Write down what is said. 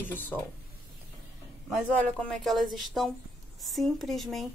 De sol. Mas olha como é que elas estão simplesmente.